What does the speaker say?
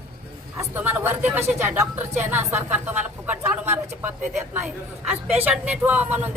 आज तुम्हाला वर्दी कशाच्या डॉक्टरची आहे ना, सरकार तुम्हाला फुकट झाडू मारायची पदवी देत नाही. आज पेशंट नीट व्हावं म्हणून.